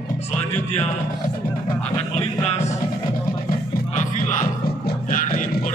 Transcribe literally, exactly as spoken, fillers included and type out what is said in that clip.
Selanjutnya akan melintas kafilah dari.